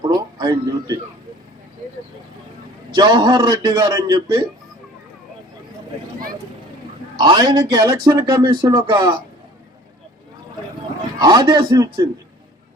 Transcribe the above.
ఆయన డ్యూటీ. జవహర్ రెడ్డి గారు అని చెప్పి ఆయనకి ఎలక్షన్ కమిషన్ ఒక ఆదేశం ఇచ్చింది.